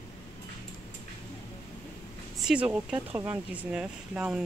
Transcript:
6,99 €. Là, on